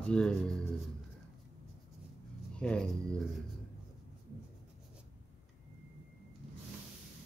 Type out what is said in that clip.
일, 해일.